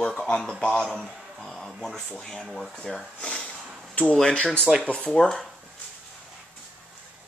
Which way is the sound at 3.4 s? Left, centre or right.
Left.